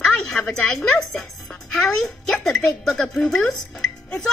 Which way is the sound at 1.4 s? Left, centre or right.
Centre.